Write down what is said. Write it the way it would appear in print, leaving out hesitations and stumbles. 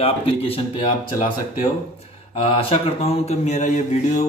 आप एप्लीकेशन पे आप चला सकते हो। आशा करता हूँ कि मेरा ये वीडियो।